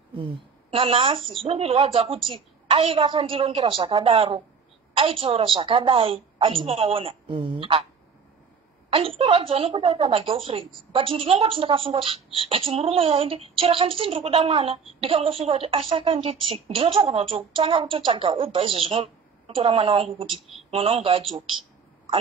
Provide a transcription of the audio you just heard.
Nanhasi zvinondirwadza kuti aiva akandirongera zvakadaro, aitaura zvakadai, handimaona. Handisi kurwadziwa nekuti aita magirlfriends, but ndinongoti ndakafunga kuti, but murume yaende chero akanditi ndiri kuda mwana, ndikangofunga kuti asi akanditi, ndinotogona kutotanga kutotsvaga Uber izvo zvinotora mwana wangu kuti mwana wangu adzoke.